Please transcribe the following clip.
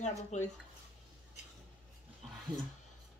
Camera, please.